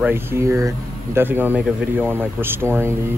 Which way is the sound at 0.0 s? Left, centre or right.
Centre.